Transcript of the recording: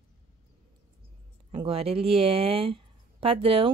Agora ele é padrão.